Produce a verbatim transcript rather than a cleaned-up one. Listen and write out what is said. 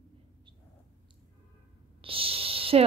Ch.